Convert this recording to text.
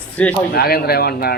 నాగేంద్ర ఏమంటున్నా?